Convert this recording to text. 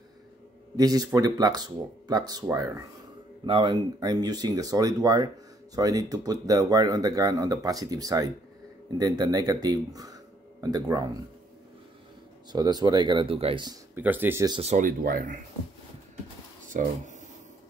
This is for the flux wire. Now I'm using the solid wire, so I need to put the wire on the gun on the positive side and then the negative on the ground. So that's what I gotta do, guys, because this is a solid wire. So.